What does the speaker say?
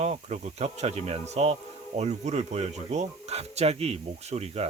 그리고 겹쳐지면서 얼굴을 보여주고 갑자기 목소리가